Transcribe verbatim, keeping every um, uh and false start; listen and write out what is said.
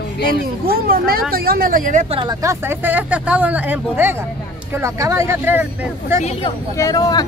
En ningún momento yo me lo llevé para la casa. Este, este ha estado en, la, en bodega, que lo acaba de ir a traer el, el Quiero.